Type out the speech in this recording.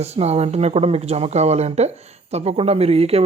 చేసిన వెంటనే కూడా మీకు జమ కావాలి అంటే తప్పకుండా మీరు ఈకే.